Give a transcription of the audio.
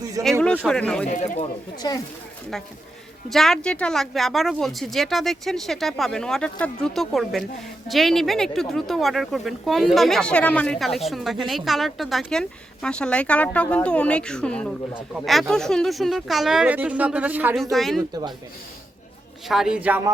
এগুলো সরে নাও ওইদিকে। বুঝছেন? দেখেন, যার যেটা লাগবে, আবারও বলছি, যেটা দেখছেন সেটা পাবেন। অর্ডারটা দ্রুত করবেন, যেই নেবেন একটু দ্রুত অর্ডার করবেন। কম দামে সেরা মানের কালেকশন। দেখেন এই কালারটা দেখেন, মাশাআল্লাহ, এই কালারটাও কিন্তু অনেক সুন্দর। এত সুন্দর সুন্দর কালার, এত সুন্দর সুন্দর শাড়িও তৈরি ডিজাইন। করতে পারবেন, শাড়ি, জামা।